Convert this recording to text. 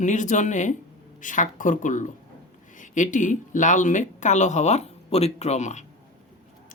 নির্জনে স্বাক্ষর করল। এটি লাল মেঘ কালো হওয়ার পরিক্রমা।